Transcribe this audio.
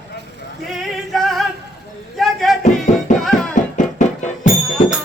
Eesan Jagadeesan.